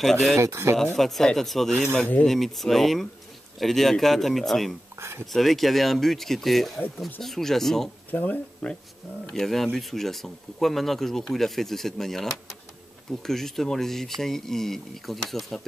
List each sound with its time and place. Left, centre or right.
0.0 s speech: centre
0.4 s speech: right
0.9 s speech: centre
8.1 s speech: left
9.3 s speech: centre